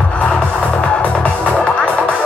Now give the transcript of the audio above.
(no speech)